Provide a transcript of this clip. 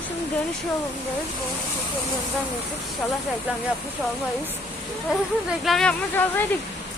Şimdi dönüş yolundayız. Bu şekerin yanından geçtik. İnşallah reklam yapmış olmayız. Reklam yapmış olsaydık.